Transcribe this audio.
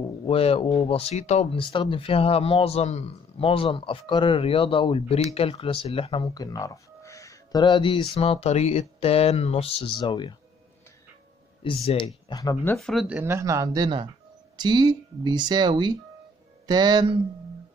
وبسيطة، وبنستخدم فيها معظم أفكار الرياضة وال pre-calculus اللي إحنا ممكن نعرفها. الطريقة دي اسمها طريقة tan نص الزاوية. إزاي؟ إحنا بنفرض ان إحنا عندنا T بيساوي tan.